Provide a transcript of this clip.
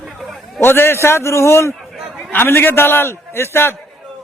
ও যে এরশাদ রুহুল, আমি লীগের দালাল এরশাদ।